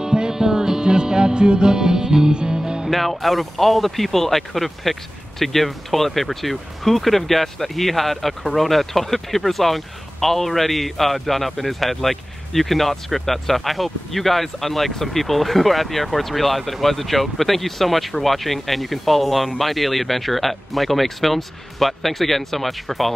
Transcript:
Paper, it just add to the confusion. Now, out of all the people I could have picked to give toilet paper to, who could have guessed that he had a Corona toilet paper song already done up in his head? Like, you cannot script that stuff. I hope you guys, unlike some people who are at the airports, realize that it was a joke. But thank you so much for watching, and you can follow along my daily adventure at Michael Makes Films. But thanks again so much for following.